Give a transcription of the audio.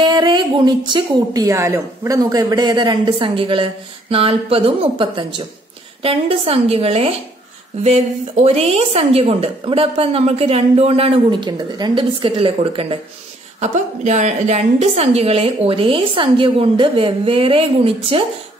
വേറെ ഗുണിച്ച് കൂട്ടിയാലും, ഇവിടെ നോക്കുക, ഇവിടെ ഏതാ രണ്ട് സംഖ്യകള്? 40ഉം 35ഉം. രണ്ട് സംഖ്യകളെ ഒരേ സംഖ്യ കൊണ്ട്, ഇവിടെ ഇപ്പൊ നമ്മൾക്ക് രണ്ടു കൊണ്ടാണ് ഗുണിക്കേണ്ടത്, രണ്ട് ബിസ്ക്കറ്റല്ലേ കൊടുക്കേണ്ടത്. അപ്പൊ രണ്ട് സംഖ്യകളെ ഒരേ സംഖ്യ കൊണ്ട് വെവ്വേറെ ഗുണിച്ച്